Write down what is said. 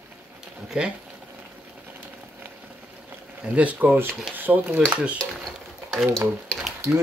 Okay? And this goes so delicious over beautiful.